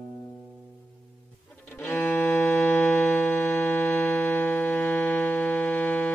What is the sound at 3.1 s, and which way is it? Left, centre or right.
Music, left.